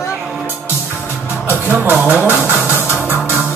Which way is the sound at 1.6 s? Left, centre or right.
Right.